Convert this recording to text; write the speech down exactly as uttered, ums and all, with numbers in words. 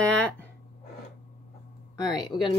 That. All right, we're gonna